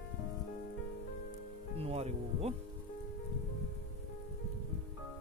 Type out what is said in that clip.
Nu are ouă.